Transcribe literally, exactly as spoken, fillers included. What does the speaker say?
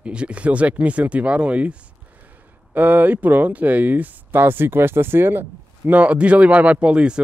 Eles é que me incentivaram a isso. Uh, e pronto, é isso. Está assim com esta cena. Não, diz ali bye bye polícia.